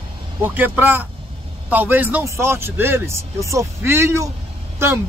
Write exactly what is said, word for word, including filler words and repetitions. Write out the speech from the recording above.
Porque pra talvez não sorte deles, eu sou filho também.